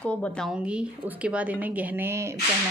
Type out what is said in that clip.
को बताऊंगी। उसके बाद इन्हें गहने पहना।